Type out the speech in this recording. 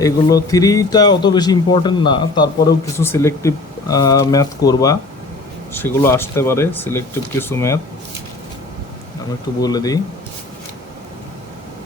এগুলো থ্রিটা অত বেশি ইম্পর্টেন্ট না, তারপরেও কিছু সিলেক্টিভ ম্যাথ করবা, সেগুলো আসতে পারে। সিলেক্টিভ কিছু ম্যাথ আমি একটু বলে দিই।